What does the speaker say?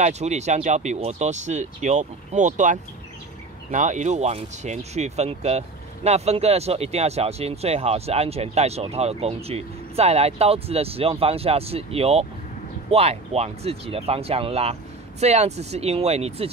在处理香蕉皮，我都是由末端，然后一路往前去分割。那分割的时候一定要小心，最好是安全戴手套的工具。再来，刀子的使用方向是由外往自己的方向拉，这样子是因为你自己。